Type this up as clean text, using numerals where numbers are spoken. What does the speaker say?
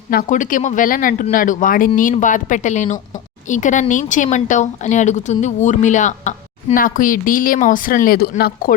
నా కొడుకేమో వెళ్ళనంటున్నాడు, వాడిని నేను బాధ పెట్టలేను, ఇంకా నన్ను ఏం చేయమంటావు అని అడుగుతుంది ఊర్మిళ. నాకు ఈ డీల్ ఏం అవసరం లేదు, నా.